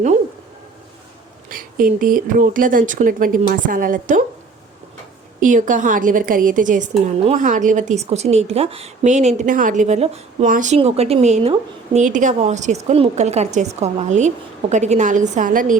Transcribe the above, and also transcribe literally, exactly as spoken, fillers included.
ఏంటి రోట్లో దంచుకున్నటువంటి మసాలాలతో ఈ యొక్క hard liver curry అయితే చేస్తున్నాను. హార్డ్ లివర్ తీసుకొచ్చి నీట్గా, మెయిన్ ఏంటంటే హార్డ్ లివర్లో వాషింగ్ ఒకటి మెయిన్, నీట్గా వాష్ చేసుకొని ముక్కలు కట్ చేసుకోవాలి. ఒకటికి నాలుగు సార్లు.